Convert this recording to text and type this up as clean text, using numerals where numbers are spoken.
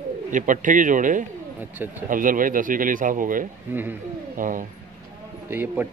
ये पट्टे की जोड़ है। अच्छा। अफजल भाई 10वीं के लिए साफ हो गए। हाँ। तो ये।